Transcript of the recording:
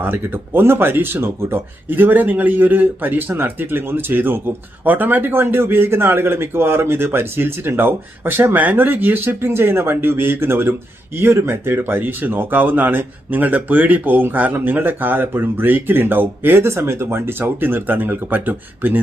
മാറിക്കിട്ടും. ഒന്ന് പരീക്ഷിച്ച് നോക്കൂ കേട്ടോ. ഇതുവരെ നിങ്ങൾ ഈ ഒരു പരീക്ഷണം നടത്തിയിട്ടില്ലെങ്കിൽ ഒന്ന് ചെയ്തു നോക്കൂ. ഓട്ടോമാറ്റിക് വണ്ടി ഉപയോഗിക്കുന്ന ആളുകൾ മിക്കവാറും ഇത് പരിശീലിച്ചിട്ടുണ്ടാവും. പക്ഷേ manually gear shifting ചെയ്യുന്ന വണ്ടി ഉപയോഗിക്കുന്നവരും ഈ ഒരു മെത്തേഡ് പരീക്ഷിച്ച് നോക്കാവുന്നതാണ്. നിങ്ങളുടെ പേടി പോവും. കാരണം നിങ്ങളുടെ കാലെപ്പോഴും ബ്രേക്കിലുണ്ടാവും. ഏത് സമയത്തും വണ്ടി ചവിട്ടി നിർത്താൻ നിങ്ങൾക്ക് പറ്റും. പിന്നെ